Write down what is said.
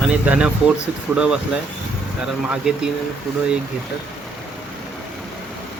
आणि धन्या four seat पुढं बसलाय, कारण मागे तीन आणि पुढं एक घेतात.